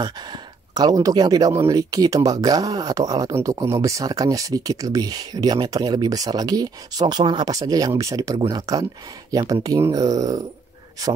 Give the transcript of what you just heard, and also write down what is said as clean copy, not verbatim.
Kalau untuk yang tidak memiliki tembaga atau alat untuk membesarkannya sedikit lebih, diameternya lebih besar lagi, selongsongan apa saja yang bisa dipergunakan. Yang penting.